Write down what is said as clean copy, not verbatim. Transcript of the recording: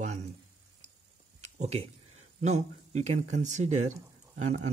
1. Okay, now you can consider an